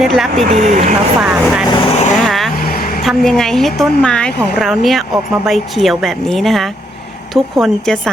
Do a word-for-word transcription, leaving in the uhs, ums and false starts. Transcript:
ล็ดลับดีๆ มาฝากกันนะคะทำยังไงให้ต้นไม้ของเราเนี่ยออกมาใบเขียวแบบนี้นะคะ ทุกคนจะส